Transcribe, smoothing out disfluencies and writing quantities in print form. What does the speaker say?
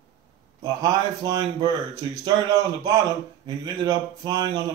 A high-flying bird. So you started out on the bottom and you ended up flying on the